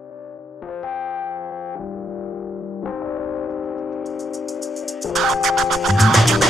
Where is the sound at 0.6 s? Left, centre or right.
Centre.